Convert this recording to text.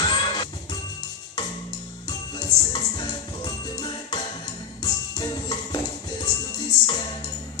But since I opened my eyes, and with you there's no disguise.